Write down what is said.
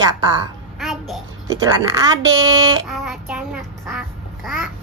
Siapa? Ade. Itu celana ade. Kalau celana kakak.